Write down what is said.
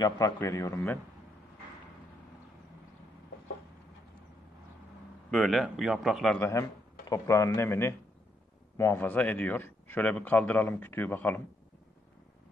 Yaprak veriyorum ben. Böyle bu yapraklar da hem toprağın nemini muhafaza ediyor. Şöyle bir kaldıralım kütüğü bakalım.